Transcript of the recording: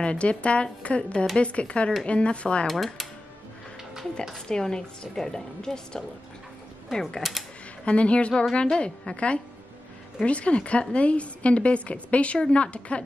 Going to dip the biscuit cutter in the flour. I think that still needs to go down just a little. There we go. And then here's what we're going to do, okay? You're just going to cut these into biscuits. Be sure not to cut